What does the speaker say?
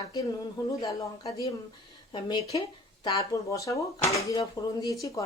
নারকেল নুন হলুদ আর লঙ্কা দিয়ে মেখে তারপর বসাবো। কালো জিরা ফোড়ন দিয়েছি।